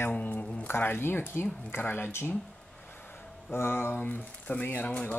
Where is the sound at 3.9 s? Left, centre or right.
Left.